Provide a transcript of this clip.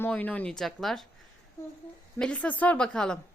Oyunu oynayacaklar. Melisa, sor bakalım.